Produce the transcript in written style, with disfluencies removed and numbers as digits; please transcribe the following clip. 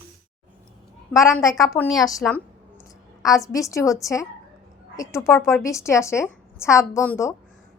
বারান্দায় কাপড় নিয়ে আসলাম। আজ বৃষ্টি হচ্ছে, একটু পর পর বৃষ্টি আসে, ছাদ বন্ধ।